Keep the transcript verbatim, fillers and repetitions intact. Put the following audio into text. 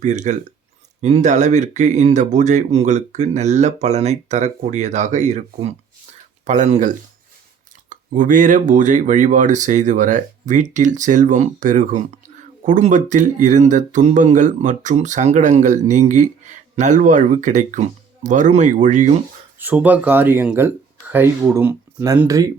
இருப்பீர்கள். இந்த அளவிற்கு இந்த பூஜை உங்களுக்கு நல்ல பலனை தரக்கூடியதாக இருக்கும். பலன்கள்: குபேர பூஜை வழிபாடு செய்து வர வீட்டில் செல்வம் பெருகும். குடும்பத்தில் இருந்த துன்பங்கள் மற்றும் சங்கடங்கள் நீங்கி நல்வாழ்வு கிடைக்கும். வறுமை ஒழியும். சுப காரியங்கள் கைகூடும். நன்றி.